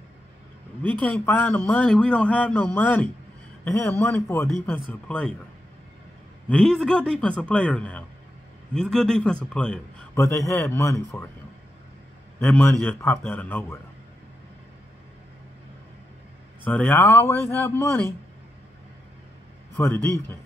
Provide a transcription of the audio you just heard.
We can't find the money. We don't have no money. They had money for a defensive player. Now, he's a good defensive player now. He's a good defensive player. But they had money for him. That money just popped out of nowhere. So they always have money for the defense.